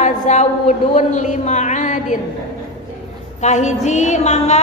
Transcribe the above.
Tazawudun lima'adin. Kahiji mangga.